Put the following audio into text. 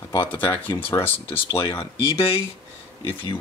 I bought the vacuum fluorescent display on eBay. If you